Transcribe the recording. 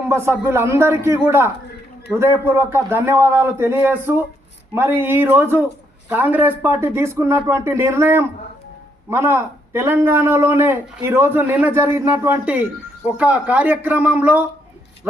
కుటుంబ సభ్యులందరికీ కూడా హృదయపూర్వక ధన్యవాదాలు తెలియజేస్తూ, మరి ఈరోజు కాంగ్రెస్ పార్టీ తీసుకున్నటువంటి నిర్ణయం మన తెలంగాణలోనే ఈరోజు నిన్న జరిగినటువంటి ఒక కార్యక్రమంలో.